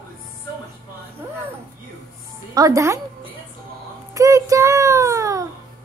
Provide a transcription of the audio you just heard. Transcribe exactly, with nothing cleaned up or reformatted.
All done? Good job!